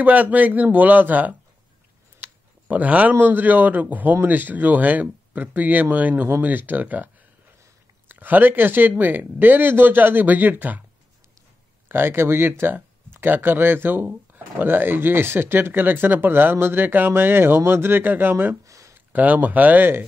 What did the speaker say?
बात मैं एक दिन बोला था, प्रधानमंत्री और होम मिनिस्टर जो हैं, PM and home minister का हर एक स्टेट में डेली 2-4 दिन विजिट था। काय का विजिट था, क्या कर रहे थे वो? जो इस स्टेट के इलेक्शन है, प्रधानमंत्री का काम है, होम मंत्री का काम है, काम है।